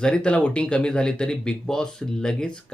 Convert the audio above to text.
जरी त्याला वोटिंग कमी झाली तरी बिग बॉस लगेच.